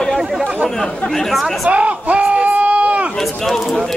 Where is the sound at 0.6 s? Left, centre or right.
Centre.